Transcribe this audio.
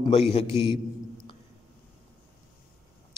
Baihaqi.